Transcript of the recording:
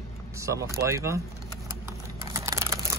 Summer flavour.